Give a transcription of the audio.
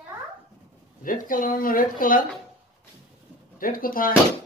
Red colour, red colour, red কোথায়?